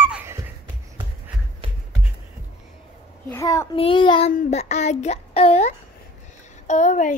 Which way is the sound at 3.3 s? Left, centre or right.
Centre.